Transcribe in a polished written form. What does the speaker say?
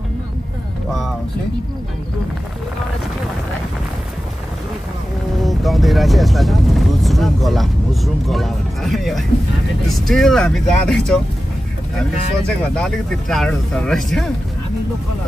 Wow, see? गाउँ देखिरहेको छ, यसलाई चाहिँ मुजुरुङ गला, मुजुरुङ गला भन्छ। स्टिल हामी जाँदैछौँ, हामीले सोचेको भन्दा अलिकति टाढो छ रहेछ।